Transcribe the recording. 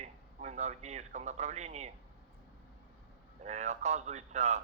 Мы на Авдеевском направлении. Оказывается,